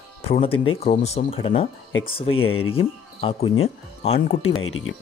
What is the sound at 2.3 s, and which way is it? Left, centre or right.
Speech, left.